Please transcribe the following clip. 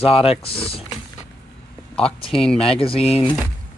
Xotics, Octane Magazine.